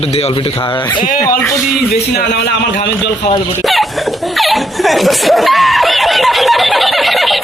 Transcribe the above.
দে, অল্প একটু খা। এ অল্প দিস, বেশি না, নাহলে আমার ঘামের জল খাওয়া দেবো।